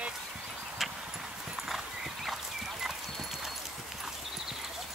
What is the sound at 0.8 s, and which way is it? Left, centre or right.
Clip-clop, centre.